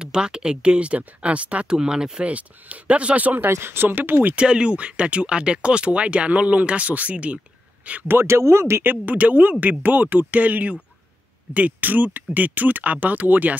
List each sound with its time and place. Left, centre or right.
0.0 s speech: right
1.7 s speech: centre
2.2 s speech: right
3.4 s speech: right
4.4 s speech: right
8.1 s speech: right
8.8 s speech: right